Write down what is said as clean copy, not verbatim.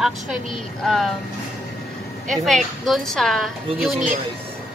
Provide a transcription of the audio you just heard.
Actually, effect dun sa unit.